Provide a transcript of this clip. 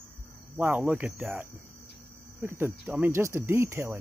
Wow, look at that. Look at the, I mean, just the detailing.